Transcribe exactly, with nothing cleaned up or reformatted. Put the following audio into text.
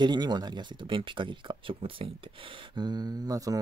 下痢にもなりやすいと。便秘か下痢か、食物繊維って。うーん、まあその、